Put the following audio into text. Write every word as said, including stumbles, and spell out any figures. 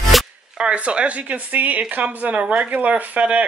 All right, so as you can see, it comes in a regular FedEx.